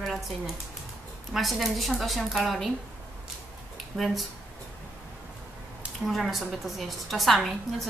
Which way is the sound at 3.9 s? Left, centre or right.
Centre.